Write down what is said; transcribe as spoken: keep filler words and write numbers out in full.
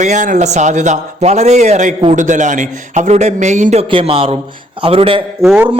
കുറയാനുള്ള സാധ്യത വളരെയേറെ കൂടുതലാണ്. അവരുടെ മൈൻഡൊക്കെ മാറും, അവരുടെ ഓർമ്മ.